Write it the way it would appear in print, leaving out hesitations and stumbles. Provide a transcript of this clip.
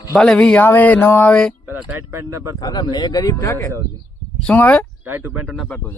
ભલે 20 આવે ન આવે. પેલા ટાઈટ પેન્ટ ના ભરતો. મેં ગરીબ થા કે? શું આવે? ટાઈટ પેન્ટ ના ભરતો.